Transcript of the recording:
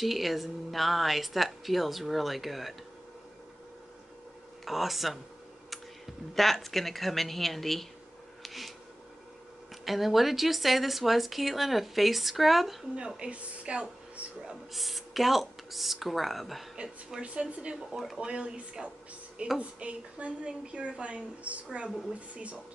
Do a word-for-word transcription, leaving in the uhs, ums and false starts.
She is nice. That feels really good. Awesome. That's gonna come in handy. And then what did you say this was, Caitlin? A face scrub? No, a scalp scrub. Scalp scrub. It's for sensitive or oily scalps. It's Oh. a cleansing, purifying scrub with sea salt.